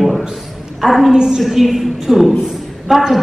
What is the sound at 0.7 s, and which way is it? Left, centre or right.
Speech, centre.